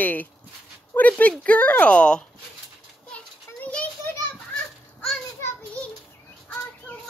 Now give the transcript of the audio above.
What a big girl. Yeah, I'm gonna go up on the top of you.